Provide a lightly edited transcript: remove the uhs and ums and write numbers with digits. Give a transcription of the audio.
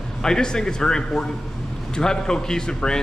I just think it's very important to have a cohesive brand.